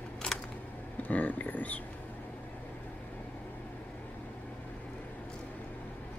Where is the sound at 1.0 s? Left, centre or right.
Left.